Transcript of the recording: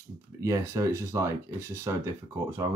Yeah, so it's just like, it's just so difficult. So I'm